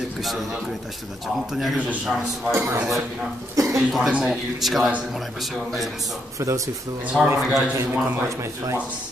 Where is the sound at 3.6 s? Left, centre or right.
Right.